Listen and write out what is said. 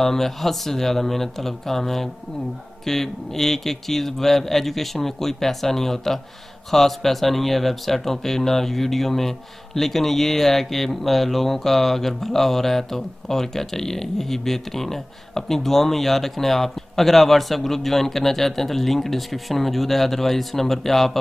काम है, हद से ज़्यादा मेहनत तलब काम है कि एक एक चीज़ वेब एजुकेशन में कोई पैसा नहीं होता, ख़ास पैसा नहीं है वेबसाइटों पे ना वीडियो में, लेकिन ये है कि लोगों का अगर भला हो रहा है तो और क्या चाहिए, यही बेहतरीन है। अपनी दुआओं में याद रखना है आप। अगर आप WhatsApp group join करना चाहते हैं तो लिंक डिस्क्रिप्शन में मौजूद है, अदरवाइज़ इस नंबर पे आप।